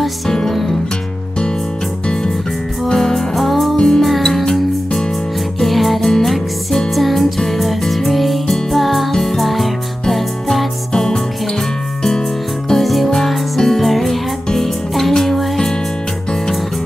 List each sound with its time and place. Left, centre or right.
2.9 s music: centre
3.7 s music: centre
12.6 s music: centre